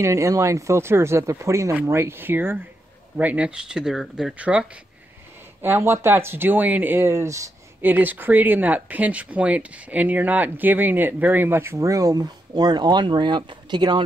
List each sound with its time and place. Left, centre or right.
0.0 s speech: right
1.9 s speech: right; by 4.3 s centre
4.4 s speech: centre
5.6 s speech: right
7.8 s speech: right